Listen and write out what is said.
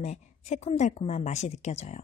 새콤달콤한 맛이 느껴져요.